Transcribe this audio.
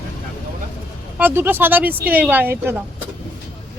আর দুটো সাদা বিস্কিট, এই এটা দাও।